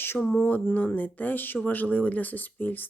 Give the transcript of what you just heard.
Що модно, не те, що важливо для суспільства.